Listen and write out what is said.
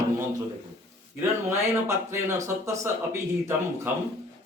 মন্ত্র দেখুন। হিরণ্ময়েন পাত্রেণ সত্যস্য অপিহিতম মুখম।